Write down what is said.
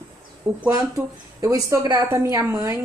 O quanto eu estou grata à minha mãe.